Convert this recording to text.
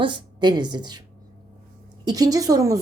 Denizli'dir. İkinci sorumuz.